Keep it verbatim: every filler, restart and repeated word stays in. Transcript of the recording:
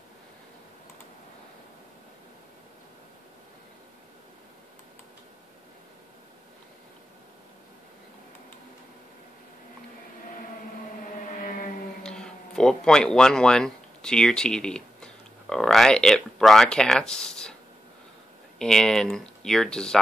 four point one one to your T V. Alright, it broadcasts in your desired.